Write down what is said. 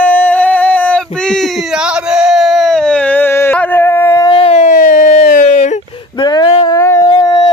বিয়ারে আরে।